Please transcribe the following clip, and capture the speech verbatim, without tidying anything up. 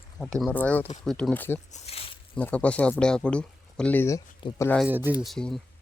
આટી મારવા આવ્યો તો ફૂટ્યું નથી ને કપાસ આપણે આપણું પલ્લી જાય તો પલાળી દીધું છે એને.